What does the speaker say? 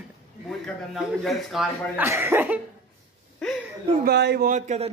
बहुत खतरनाक, just scar पड़ जाएगा। भाई बहुत खतरनाक।